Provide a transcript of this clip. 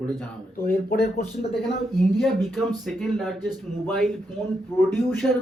করে জানাবে। তো এরপরের কোশ্চেনটা দেখে নাও, India become second largest mobile phone producer.